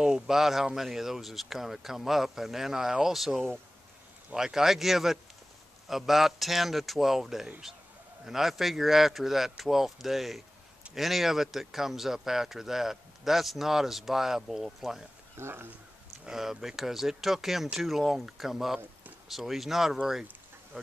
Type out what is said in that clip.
About how many of those is going to come up, and then I also, like, I give it about 10 to 12 days, and I figure after that 12th day, any of it that comes up after that, that's not as viable a plant. Because it took him too long to come up, so he's not a very